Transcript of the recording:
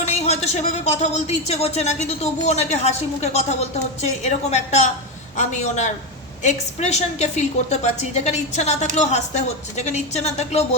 নেই, হয়তো সেভাবে কথা বলতে ইচ্ছে করছে না, কিন্তু তবুও ওনাকে হাসি মুখে কথা বলতে হচ্ছে। এরকম একটা আমি ওনার এক্সপ্রেশনকে ফিল করতে পারছি, যেখানে ইচ্ছা না থাকলেও হাসতে হচ্ছে, যেখানে ইচ্ছা না থাকলেও।